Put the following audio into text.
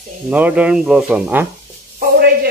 Northern Blossom, ah? Pauray.